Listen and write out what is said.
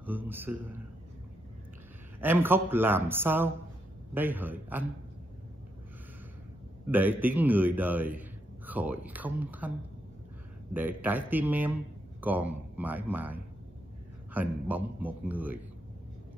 Hương xưa. Em khóc làm sao đây hỡi anh, để tiếng người đời khỏi không thanh, để trái tim em còn mãi mãi hình bóng một người.